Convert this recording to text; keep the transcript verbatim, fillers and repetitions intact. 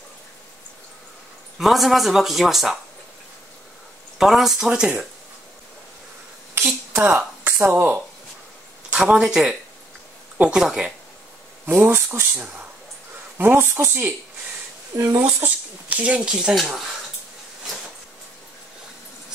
まずまずうまくいきました。バランス取れてる。切った草を束ねておくだけ。もう少しだな。もう少し、もう少し綺麗に切りたいな。